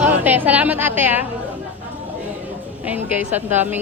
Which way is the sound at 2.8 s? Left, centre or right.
Centre.